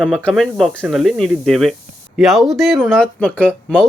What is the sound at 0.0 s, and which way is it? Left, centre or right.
A man's voice, centre.